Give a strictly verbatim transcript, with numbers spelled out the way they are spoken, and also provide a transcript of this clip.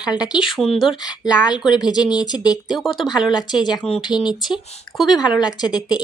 কাঁঠালটা কি সুন্দর লাল করে ভেজে নিয়েছি, দেখতেও কত ভালো লাগছে। এই যে এখন উঠিয়ে নিচ্ছি, খুবই ভালো লাগছে দেখতে।